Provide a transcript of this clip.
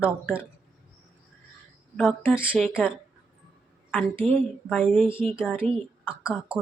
Doctor. Doctor Shekhar అంటే వైదేహిగారి అక్క.